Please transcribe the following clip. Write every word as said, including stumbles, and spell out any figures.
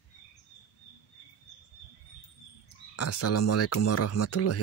Assalamualaikum warahmatullahi.